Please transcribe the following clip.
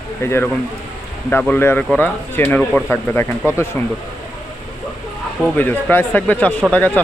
এই যে এরকম ডাবল লেয়ার করা চেনের উপর থাকবে, দেখেন কত সুন্দর, খুবই জোস। প্রাইস থাকবে 400 টাকা।